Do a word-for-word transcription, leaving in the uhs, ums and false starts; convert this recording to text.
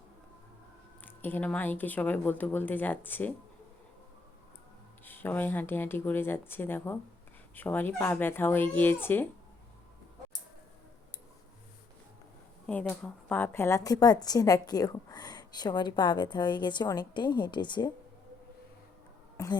এখানে মাইকে সবাই বলতে বলতে যাচ্ছে, সবাই হাঁটি হাঁটি করে যাচ্ছে। দেখো সবারই পা ব্যথা হয়ে গিয়েছে। এই দেখো পা ফেলাতে পারছে না কেউ, সবারই পা ব্যথা হয়ে গেছে, অনেকটাই হেঁটেছে।